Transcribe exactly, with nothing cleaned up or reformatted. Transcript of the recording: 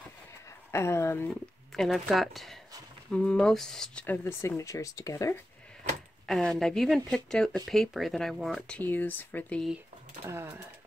Um, and I've got most of the signatures together, and I've even picked out the paper that I want to use for the uh,